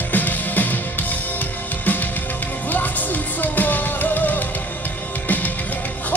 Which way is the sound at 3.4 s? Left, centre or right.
Left.